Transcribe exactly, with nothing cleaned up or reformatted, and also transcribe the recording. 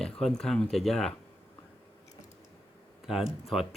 ค่อนข้างจะยาก การถอด